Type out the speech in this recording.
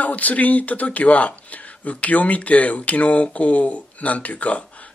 を釣りに行った時は、浮きを見て、浮きのこうなんていうか。